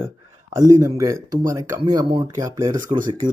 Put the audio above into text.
ಅಲ್ಲಿ ನಮಗೆ ತುಂಬಾ ಕಮ್ಮಿ ಅಮೌಂಟ್ಗೆ ಆ ಪ್ಲೇಯರ್ಸ್ಗಳು ಸಿಕ್ಕಿದ್ರು.